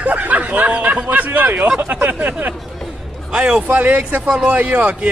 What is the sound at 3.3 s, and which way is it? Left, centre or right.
Speech, right.